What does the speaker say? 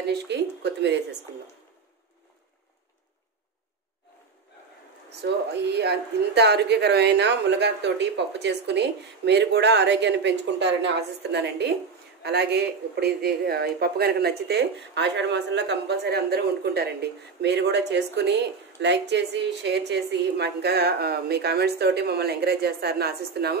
గార్నిష్కి కొత్తిమీర వేసేసుకుందాం. సో ఇంత ఆరోగ్యకరమైన మునగాకుతోటి పప్పు చేసుకుని మీరు కూడా ఆరోగ్యాన్ని పెంచుకుంటారని ఆశిస్తున్నానండి. అలాగే ఇప్పుడు ఈ పప్పు కనుక నచ్చితే ఆషాఢ మాసంలో కంపల్సరీ అందరూ వండుకుంటారండి. మీరు కూడా చేసుకుని లైక్ చేసి షేర్ చేసి మాకు ఇంకా మీ కామెంట్స్ తోటి మమ్మల్ని ఎంకరేజ్ చేస్తారని ఆశిస్తున్నాము.